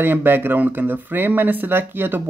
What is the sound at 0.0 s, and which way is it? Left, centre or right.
Speech, right.